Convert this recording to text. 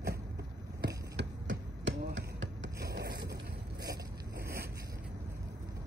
โอ้ย